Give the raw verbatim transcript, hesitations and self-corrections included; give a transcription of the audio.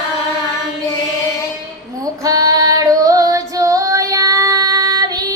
મુખડું જોયા.